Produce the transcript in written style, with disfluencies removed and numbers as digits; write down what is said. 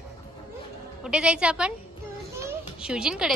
कुठे जायचं आपण? शिवजींकडे.